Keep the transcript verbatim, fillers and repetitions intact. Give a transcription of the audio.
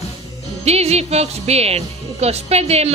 Dizzy Fox B N, είκοσι πέντε.